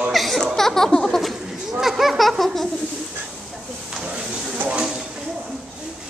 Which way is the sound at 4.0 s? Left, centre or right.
Centre.